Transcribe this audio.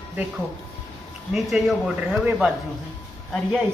देखो नीचे यो बॉर्डर है, वे बाजू है, और ये।